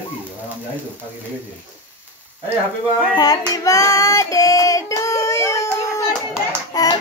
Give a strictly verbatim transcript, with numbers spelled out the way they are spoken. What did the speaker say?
আমি জানি তো কালকে লেগেছে। এই happy birthday, happy birthday to you.